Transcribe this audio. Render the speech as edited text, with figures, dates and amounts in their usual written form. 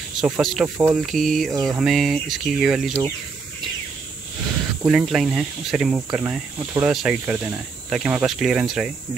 So first of all कि हमें इसकी ये वाली जो कूलेंट लाइन है उसे रिमूव करना है और थोड़ा साइड कर देना है ताकि हमारे पास क्लियरेंस रहे।